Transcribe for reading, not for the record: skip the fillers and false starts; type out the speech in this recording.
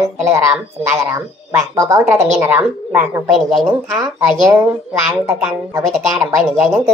ទៅលើអារម្មណ៍សំដៅអារម្មណ៍បាទបងប្អូនត្រូវតែមានអារម្មណ៍បាទក្នុងពេលនិយាយហ្នឹងថាយើងឡើងទៅកាន់វេទិកាដើម្បីនិយាយហ្នឹង។